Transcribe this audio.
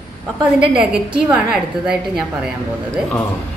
അപ്പോൾ അതിന്റെ നെഗറ്റീവാണ് അടുത്തതായിട്ട് ഞാൻ പറയാൻ പോകുന്നത്.